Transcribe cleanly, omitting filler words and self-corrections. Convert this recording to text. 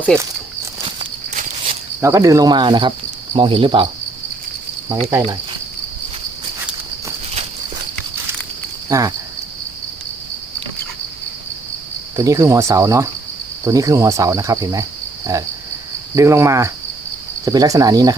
เสร็จ เราก็ดึงลงมานะครับ มองเห็นหรือเปล่า มาใกล้ๆหน่อย ตัวนี้คือหัวเสาเนาะ ตัวนี้คือหัวเสานะครับ เห็นไหม ดึงลงมา จะเป็นลักษณะนี้นะครับ